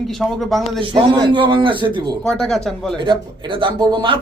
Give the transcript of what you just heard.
কি সমগ্র বাংলাদেশ দিয়ে দিবেন? সমগ্র বাংলাদেশে দিব। কয় টাকা চান বলেন? এটা দাম পড়বো মাত্র।